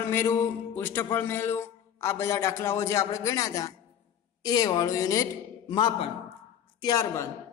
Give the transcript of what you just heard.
મેળવવું, પૃષ્ઠફળ મેળવવું, આ બધા દાખલાઓ જે આપણે ગણ્યા હતા એ વાળું યુનિટ માપન. ત્યારબાદ.